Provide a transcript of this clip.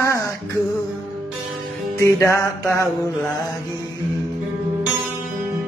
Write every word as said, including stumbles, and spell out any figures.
Aku tidak tahu lagi.